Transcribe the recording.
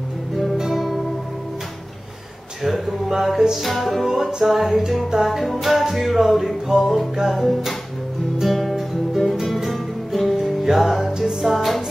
เธอก็มากระชากหัวใจตั้งแต่ครั้งแรกที่เราได้พบกัน อยากจะสาน